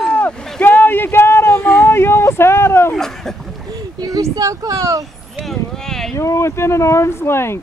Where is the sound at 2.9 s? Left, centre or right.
Centre.